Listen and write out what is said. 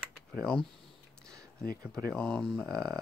Put it on, and you can put it on.